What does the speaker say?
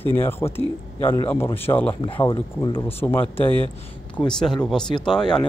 يا أخوتي. يعني الأمر إن شاء الله بنحاول يكون الرسومات تاية تكون سهلة وبسيطة. يعني.